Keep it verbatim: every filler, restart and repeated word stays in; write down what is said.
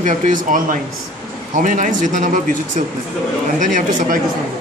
We have to use all nines. How many nines? जितना number of digits है उतने. And then you have to subtract this number.